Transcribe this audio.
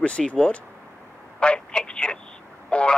Receive what? Like pictures or.